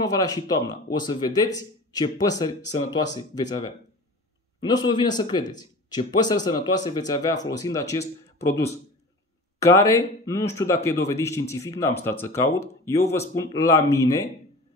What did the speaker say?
Primăvara și toamna. O să vedeți ce păsări sănătoase veți avea. Nu o să vă vină să credeți ce păsări sănătoase veți avea folosind acest produs, care, nu știu dacă e dovedit științific, n-am stat să caut, eu vă spun la mine.